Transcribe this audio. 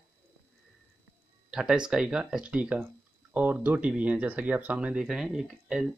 Tata sky का HD का, और दो टीवी हैं जैसा कि आप सामने देख रहे हैं, एक